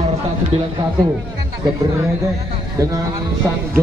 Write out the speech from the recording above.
91 Kebredek dengan Sang.